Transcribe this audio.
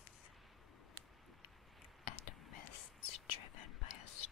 And mists driven by a